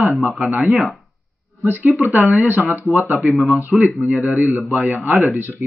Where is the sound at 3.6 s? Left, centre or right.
Right.